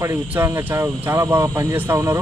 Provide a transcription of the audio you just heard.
ఉత్సాహంగా చాలా బాగా పనిచేస్తూ ఉన్నారు.